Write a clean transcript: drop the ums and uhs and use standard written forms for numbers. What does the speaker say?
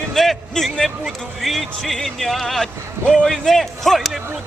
Не, ні, не буду відчинять. Ой, не буду.